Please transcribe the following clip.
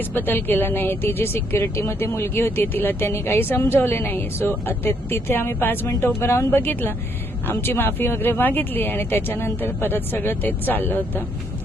बदल केला नाही. ती जी सिक्युरिटीमध्ये मुलगी होती, तिला त्यांनी काही समजवले नाही. सो तिथे आम्ही 5 मिनिटं उभं राहून बघितलं, आमची माफी वगैरे मागितली आणि त्याच्यानंतर परत सगळं तेच चाललं होतं.